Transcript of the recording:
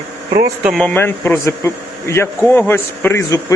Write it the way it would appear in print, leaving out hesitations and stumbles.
Просто момент якогось призупинення.